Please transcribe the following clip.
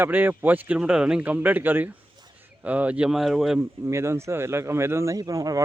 આપણે 5 kilometre running complete કર્યું. જે અમારું એ મેદાન છે, એટલે કે મેદાન નહીં પણ અમારું.